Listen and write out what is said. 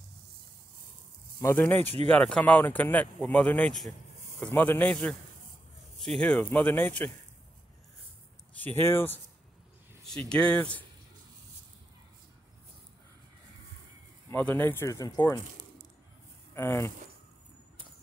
Mother Nature, you got to come out and connect with Mother Nature. Because Mother Nature, she heals. Mother Nature, she heals. She gives. Mother Nature is important. And